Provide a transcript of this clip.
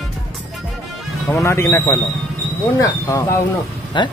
ତମର ନାଁ ଟିକେ ନାଇଁ କହେଲ? ମୋର୍ ନାଁ? ହଁ। ବାବୁନ। ହେଁ?